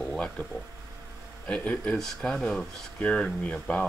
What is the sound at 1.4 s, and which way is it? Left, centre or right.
Speech, centre.